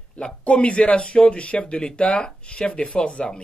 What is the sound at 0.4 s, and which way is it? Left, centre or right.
A woman's voice, left.